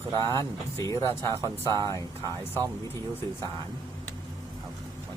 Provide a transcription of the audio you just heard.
ร้านศรีราชาคอนไซขายซ่อมวิทยุสื่อสาร ครับวัน